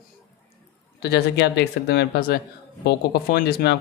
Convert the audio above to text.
तो जैसे कि आप देख सकते हैं मेरे पास है पोको का फ़ोन, जिसमें आप।